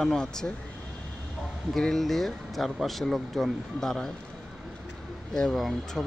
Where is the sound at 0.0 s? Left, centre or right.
Centre.